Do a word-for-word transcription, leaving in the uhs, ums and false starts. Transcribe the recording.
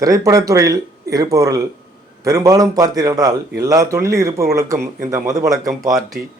திரைப்படத்துறையில் இருப்பவர்கள் பெரும்பாலும் பார்த்தீர்கள் என்றால் எல்லா தொழிலில் இருப்பவர்களுக்கும் இந்த மது பழக்கம், பார்ட்டி.